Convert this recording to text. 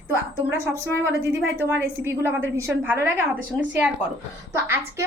তো তোমরা সবসময় বলো দিদি ভাই তোমার রেসিপিগুলো আমাদের ভীষণ ভালো লাগে, আমাদের সঙ্গে শেয়ার করো। তো আজকে